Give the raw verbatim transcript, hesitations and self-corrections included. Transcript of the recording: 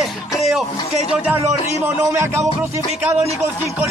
Creo que yo ya lo rimo, no me acabo crucificado ni con cinco.